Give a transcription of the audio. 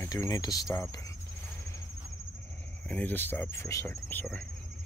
I do need to stop. I need to stop for a second, I'm sorry.